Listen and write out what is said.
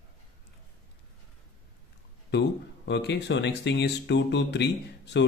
2. Okay, so next thing is 2 to 3. So